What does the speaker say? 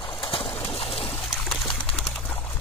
(no speech)